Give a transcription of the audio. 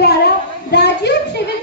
द्वारा राजयोग शिविर।